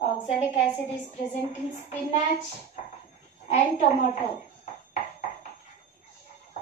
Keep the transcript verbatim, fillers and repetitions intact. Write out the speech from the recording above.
Oxalic acid is present in spinach and tomato.